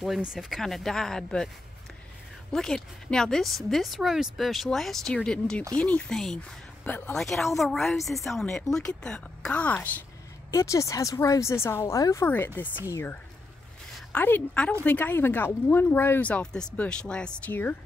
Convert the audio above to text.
Blooms have kind of died, but look at now this rose bush last year didn't do anything, but look at all the roses on it. Look at the, gosh, it just has roses all over it this year. I don't think I even got one rose off this bush last year.